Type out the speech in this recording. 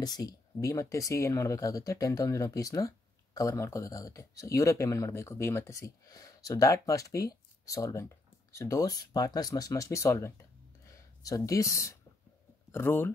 C, B ಮತ್ತು C ಏನು ಮಾಡಬೇಕಾಗುತ್ತೆ? 10,000 ರುಪೀಸ್ನ ಕವರ್ ಮಾಡ್ಕೋಬೇಕಾಗುತ್ತೆ. ಸೊ ಇವರೇ ಪೇಮೆಂಟ್ ಮಾಡಬೇಕು, ಬಿ ಮತ್ತು C. So that must be solvent. So those partners must be solvent. So this rule.